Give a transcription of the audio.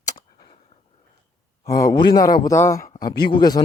우리나라보다 미국에서는.